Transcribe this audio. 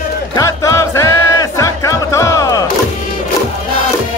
かっ飛ばせ坂本。